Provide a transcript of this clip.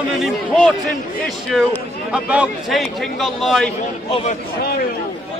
An important issue about taking the life of a child.